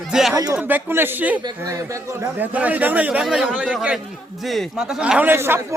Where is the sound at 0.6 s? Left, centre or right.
Right.